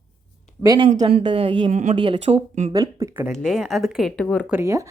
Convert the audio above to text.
ಬೇನೆಂಗ್ ಜಂಡು ಈ ಮುಡಿಯೆಲ್ಲ ಚೋಪ್ ಬೆಲ್ಪಿಕ್ಕಡಲ್ಲಿ ಅದಕ್ಕೆ ಇಟ್ಟು ಕೊರಿಯ.